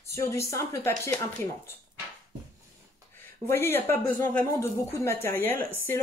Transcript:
Sur du simple papier imprimante. Vous voyez, il n'y a pas besoin vraiment de beaucoup de matériel. C'est